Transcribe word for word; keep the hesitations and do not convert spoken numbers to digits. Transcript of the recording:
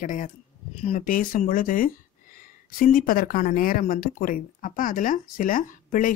கிடையாது. நம்ம பேசும் பொழுது சிந்திப்பதற்கான நேரம் வந்து குறைவு. அப்போ அதில் சில பிழை.